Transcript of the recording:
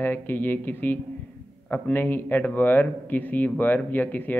है कि ये किसी अपने ही एडवर्ब, किसी वर्ब या किसी।